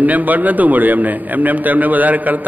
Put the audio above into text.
એમ બળ નહોતું મળ્યું એમને, એમને એમ તો એમને વધારે કરતા.